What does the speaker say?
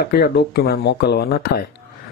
કયા ડોક્યુમેન્ટ મોકલવાના થાય.